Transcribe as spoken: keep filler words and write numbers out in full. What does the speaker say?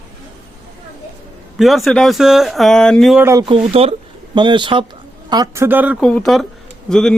Viewers, এটা হচ্ছে new adult কবুতর, মানে সাত আট ফেদারের কবুতর। যদি।